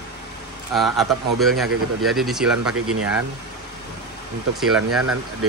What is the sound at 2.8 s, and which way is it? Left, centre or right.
Speech, right.